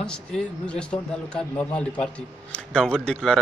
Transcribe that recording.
Et nous restons dans le cadre normal du parti. Dans votre déclaration,